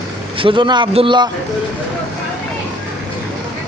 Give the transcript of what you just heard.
Sujana Abdullah.